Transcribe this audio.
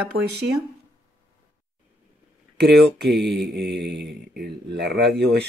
La poesía? Creo que la radio es